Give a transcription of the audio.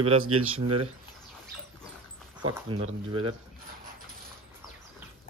Biraz gelişimleri. Ufak bunların düveler.